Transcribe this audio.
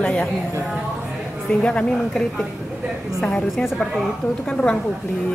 Wilayahnya. Sehingga kami mengkritik seharusnya seperti itu kan ruang publik.